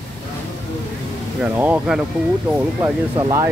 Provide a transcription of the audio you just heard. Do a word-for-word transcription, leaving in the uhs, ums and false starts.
We got all kind of food. Oh, look like it's a live.